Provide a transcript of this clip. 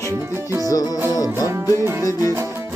Şimdiki zaman böyledir.